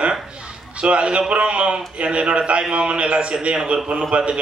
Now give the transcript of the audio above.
So அதுக்கப்புறம் என்னோட தாய் மாமன் எல்லாம் சேர்ந்து எனக்கு ஒரு பொண்ணு பார்த்து.